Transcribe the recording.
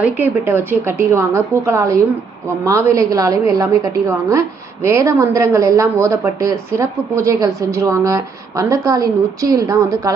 ரவிக்கை பெட்டை வச்சு கட்டிடுவாங்க. பூக்களாலையும் மாவிலைகளாலையும் எல்லாமே கட்டிடுவாங்க. வேத மந்திரங்கள் எல்லாம் ஓதப்பட்டு சிறப்பு பூஜைகள் செஞ்சுருவாங்க. பந்தக்காலின் உச்சியில் தான் வந்து.